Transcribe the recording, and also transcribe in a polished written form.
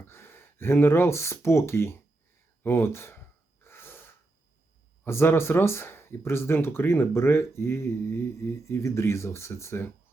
Генерал спокій. От. А зараз раз, і президент України бере і відрізав все це.